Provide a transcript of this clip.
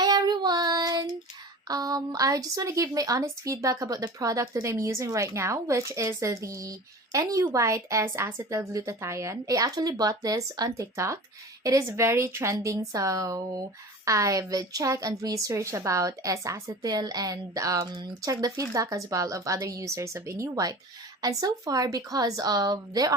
Everyone! I just want to give my honest feedback about the product that I'm using right now, which is the NUWhite S-Acetyl Glutathione. I actually bought this on TikTok. It is very trending, so I've checked and researched about S-Acetyl and checked the feedback as well of other users of NUWhite. And so far, because of their